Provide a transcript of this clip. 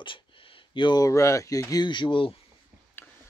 Your usual